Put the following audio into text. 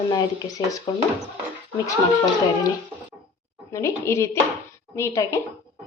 ಇದಕ್ಕೆ ಸೇರಿಸ್ಕೊಂಡು ಮಿಕ್ಸ್ ಮಾಡ್ಕೊಳ್ತಾ ಇದ್ದೀನಿ. ನೋಡಿ, ಈ ರೀತಿ ನೀಟಾಗಿ.